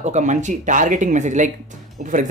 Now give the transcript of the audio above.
ఒక మంచి targeting message, like for